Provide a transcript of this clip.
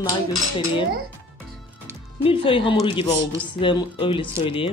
Göstereyim. Milföy hamuru gibi oldu, size öyle söyleyeyim.